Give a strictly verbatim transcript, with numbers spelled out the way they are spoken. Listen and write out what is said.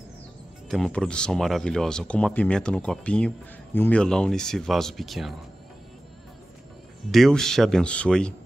Tem uma produção maravilhosa, com uma pimenta no copinho e um melão nesse vaso pequeno. Deus te abençoe.